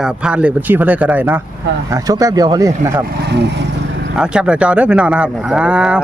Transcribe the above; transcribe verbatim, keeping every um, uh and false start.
ผ่านเลขบัญชีเพิ่นเลยก็ได้เนาะ ค่ะ อ่ะโชว์แป๊บเดียวพอลี่นะครับอืมเอาแคปหน้าจอเด้อพี่น้องนะครับอ้าว